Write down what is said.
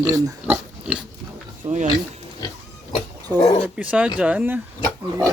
Din. So ayan. So may nagpisa dyan. Hindi.